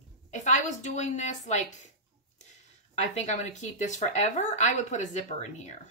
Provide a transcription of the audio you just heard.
If I was doing this, like, I think I'm going to keep this forever, I would put a zipper in here.